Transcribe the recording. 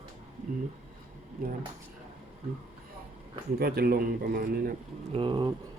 นะครับ มันก็จะลงประมาณนี้นะครับอ๋อ